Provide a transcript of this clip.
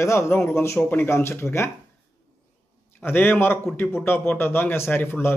அதுதான் உங்களுக்கு வந்து ஷோ பண்ணி காமிச்சிட்ருக்கேன். அதே மாதிரி குட்டி புட்டா போட்டது தாங்க சாரீ ஃபுல்லாக.